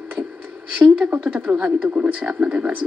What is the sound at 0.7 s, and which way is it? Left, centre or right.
A woman's voice, right.